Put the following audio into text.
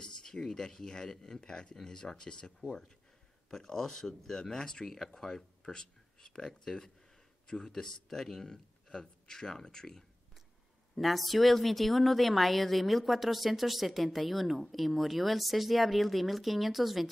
Theory that he had an impact in his artistic work, but also the mastery acquired perspective through the studying of geometry. Nació el 21 de mayo de 1471 y murió el 6 de abril de 1520.